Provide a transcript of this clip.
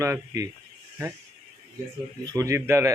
কি? হ্যাঁ, সুজিতদার।